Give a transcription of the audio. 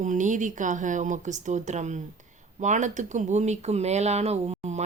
உம் நீதிக்காக உமக்கு ஸ்தோத்திரம். வானத்துக்கும் பூமிக்கும் மேலான உம்.